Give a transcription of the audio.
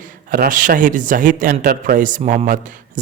রাজশাহীর জাহিদ এন্টারপ্রাইজ মোহাম্মদ।